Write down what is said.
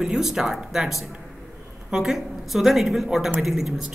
Start, that's it. Okay, so then it will automatically it will start.